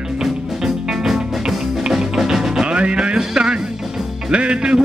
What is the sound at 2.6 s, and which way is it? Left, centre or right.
Music, right.